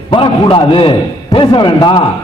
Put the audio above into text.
வரக்கூடாது, பேச வேண்டாம்.